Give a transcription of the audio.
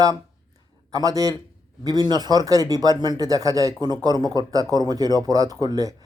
আমাদের বিভিন্ন সরকারি ডিপার্টমেন্টে দেখা যায় কোনো কর্মকর্তা কর্মচারী অপরাধ করলে।